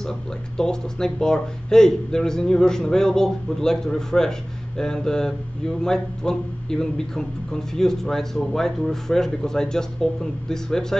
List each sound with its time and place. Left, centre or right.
0.0 s speech: centre